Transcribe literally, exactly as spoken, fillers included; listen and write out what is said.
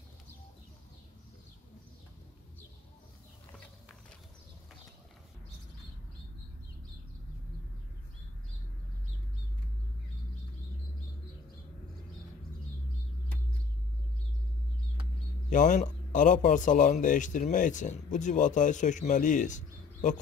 Yayın ara parçalarını dəyişdirmək üçün bu civatayı sökməliyik və.